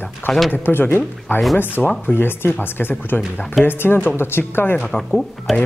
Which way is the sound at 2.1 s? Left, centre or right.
Left.